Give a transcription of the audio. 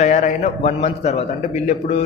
తయారైన 1 మంత్ తర్వాత, అంటే బిల్ ఎప్పుడు